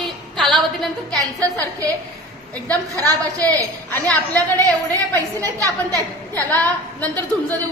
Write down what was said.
कालावधीनंतर कॅन्सर सारखे एकदम खराब असे, आणि आपल्याकडे एवढे पैसे नाहीत की आपण त्याला नंतर झुंज देऊ.